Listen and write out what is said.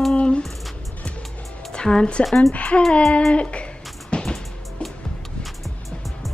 Time to unpack.